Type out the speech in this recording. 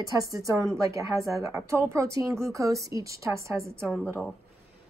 It tests its own, like it has a total protein, glucose. Each test has its own little